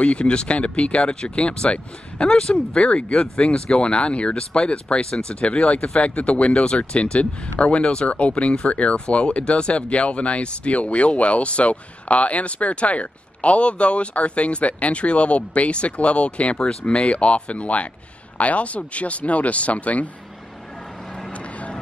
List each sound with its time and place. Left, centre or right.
0.0 s speech: left
7.8 s speech: left
8.1 s speech: left
16.6 s speech: left